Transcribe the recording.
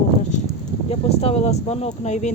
Бограч. Я поставила збанок на він.